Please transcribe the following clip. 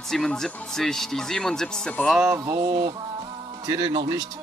77, die 77. Bravo. Titel noch nicht.